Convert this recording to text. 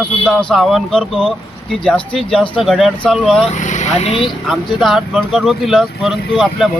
सुद्धा असं आवाहन करतो की जास्तीत जास्त घड्याळ चालवा आणि आमचे तर हात बळकट होतीलच, परंतु आपल्या.